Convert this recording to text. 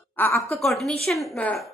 आपका कोऑर्डिनेशन।